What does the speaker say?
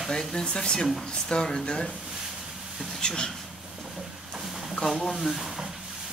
А это, наверное, совсем старый, да? Это что ж, колонны.